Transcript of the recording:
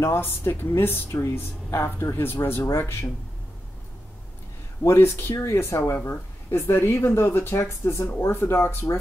Gnostic mysteries after his resurrection. What is curious, however, is that even though the text is an orthodox